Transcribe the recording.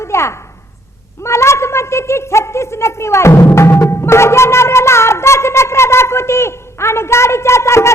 द्या. मलाच म्हणते ती 36 नकरीवाली, माझ्या नवऱ्याला अर्धाच नकरा दाखवती आणि गाडीच्या चाकात.